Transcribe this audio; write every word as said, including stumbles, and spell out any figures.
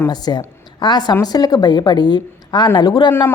సమస్య. ఆ సమస్యలకు భయపడి ఆ నలుగురు అన్న.